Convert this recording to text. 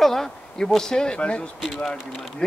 Lá. E você, né, Faz uns pilares de madeira.